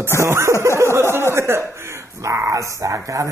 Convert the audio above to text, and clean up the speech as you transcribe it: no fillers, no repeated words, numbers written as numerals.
まさか。